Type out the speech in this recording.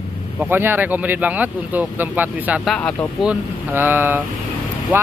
Pokoknya recommended banget untuk tempat wisata ataupun.